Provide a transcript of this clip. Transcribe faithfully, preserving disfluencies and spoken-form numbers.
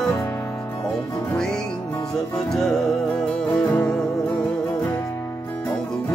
On the wings of a dove. On the